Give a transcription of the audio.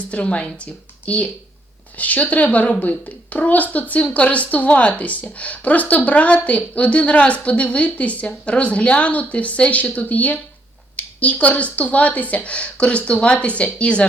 Інструментів. І що треба робити? Просто цим користуватися, просто брати один раз, подивитися, розглянути все, що тут є, і користуватися, користуватися і.